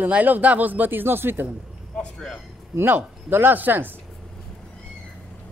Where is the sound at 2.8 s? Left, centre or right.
Right.